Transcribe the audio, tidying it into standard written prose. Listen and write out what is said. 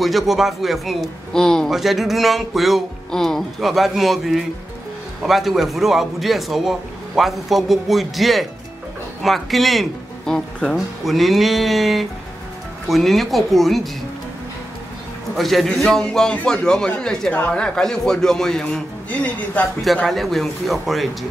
Kò jẹ́ kó bá fi wẹ̀ fún o. Ọṣẹ dúdú náà ń pè é o. Tí wọ́n bá bímọ obìnrin, wọ́n bá ti wẹ̀ fún ló wàá bu díẹ̀ sọ́wọ́, wàá fi fọ gbogbo ìdí ẹ̀, ó máa clean. Kò ní ní kòkòrò nídìí. Ọṣẹ dúdú náà wọ́n ń fọ̀dọ̀ ọmọ ìṣúná ẹ̀ṣẹ̀ àwọn náà kálí fọ̀dọ̀ ọmọ yẹn ń. Do you need Kò fẹ́ kalẹ̀ wẹ̀ ń kí ọkọ rẹ̀ di.